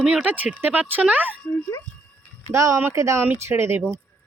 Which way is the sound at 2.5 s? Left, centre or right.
Right.